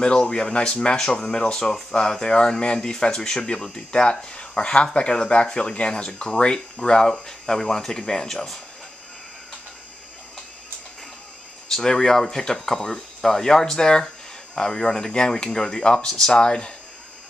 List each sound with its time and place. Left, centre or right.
0.0 s speech: centre
11.7 s speech: centre